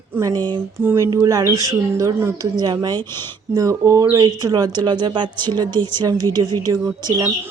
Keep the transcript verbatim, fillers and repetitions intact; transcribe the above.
মানে মুমেন্টগুলো আরও সুন্দর। নতুন জামাই, ওরও একটু লজ্জা লজ্জা পাচ্ছিলো, দেখছিলাম ভিডিও ভিডিও করছিলাম।